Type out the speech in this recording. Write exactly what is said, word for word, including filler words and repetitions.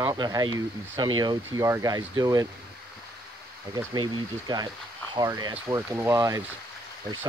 I don't know how you, some of you O T R guys do it. I guess maybe you just got hard-ass working wives or something.